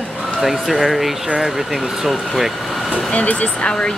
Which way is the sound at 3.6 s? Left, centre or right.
Left.